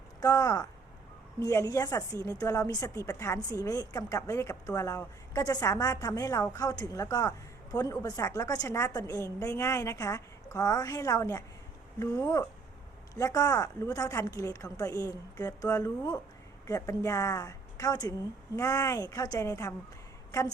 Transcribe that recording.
ก็ มีอริยสัจสี่ในตัวเรามีสติปัฏฐานสี่ไว้กำกับไว้กับตัวเรา ก็จะสามารถทำให้เราเข้าถึงแล้วก็พ้นอุปสรรคแล้วก็ชนะตนเองได้ง่ายนะคะ ขอให้เราเนี่ย รู้ และก็รู้เท่าทันกิเลสของตัวเอง เกิดตัวรู้ เกิดปัญญาเข้าถึงง่ายเข้าใจในธรรมขั้น